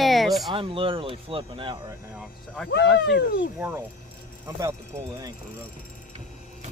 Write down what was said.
I'm literally flipping out right now. I see the swirl. I'm about to pull the anchor rope.